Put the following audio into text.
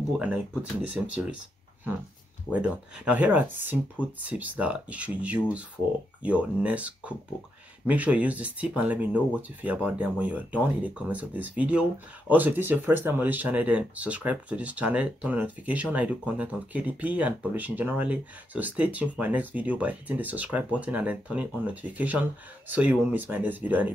And I put in the same series. Well done. Now here are simple tips that you should use for your next cookbook. Make sure you use this tip and let me know what you feel about them when you're done in the comments of this video. Also, if this is your first time on this channel, then subscribe to this channel, turn on notification. I do content on KDP and publishing generally, so stay tuned for my next video by hitting the subscribe button and then turning on notification so you won't miss my next video. And